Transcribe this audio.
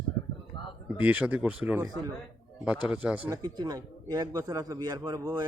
বিয়ে শাদী করছিল নি? করছিল। বাচ্চা টাচ্চা আছে? না, কিচ্ছু নাই। এক বছর আসলো বিয়ার পরে বউ।